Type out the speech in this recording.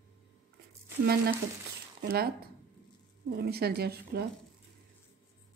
ثم ناخذ الشوكولات، vermicelle ديال الشوكولات.